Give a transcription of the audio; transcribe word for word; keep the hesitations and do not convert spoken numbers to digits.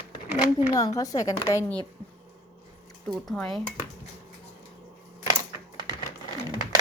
เบิ่งพี่น้องเขาใส่กรรไกรหนีบ ตูดหอย